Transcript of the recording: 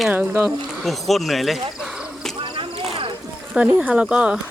เนี่ยก็ โอ้โคตรเหนื่อยเลย ตอนนี้นะคะเราก็